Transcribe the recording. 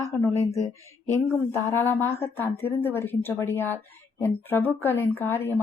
நுழைந்து எங்கும் தாராளமாக தான் திரிந்து வருகின்றபடியால் என் பிரபுக்களின் காரியம்.